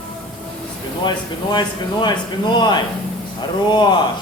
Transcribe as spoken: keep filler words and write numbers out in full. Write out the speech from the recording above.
Спиной, спиной, спиной, спиной. Хорош.